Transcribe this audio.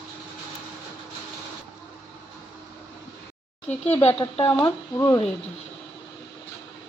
কেকের ব্যাটারটা আমার পুরো রেডি।